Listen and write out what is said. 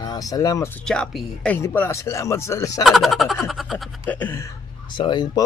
Salamat sa Shopee. Ay, hindi pala. Salamat sa Lazada. So, ayun po.